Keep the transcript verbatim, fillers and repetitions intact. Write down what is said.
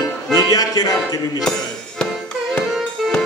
Ні в які рамки не вміщається.